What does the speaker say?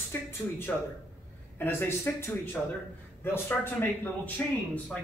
Stick to each other. And as they stick to each other, they'll start to make little chains like